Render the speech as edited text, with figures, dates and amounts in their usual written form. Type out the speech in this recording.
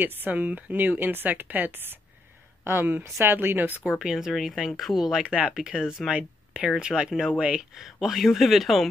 Get some new insect pets. Sadly, no scorpions or anything cool like that because my parents are like, no way while you live at home.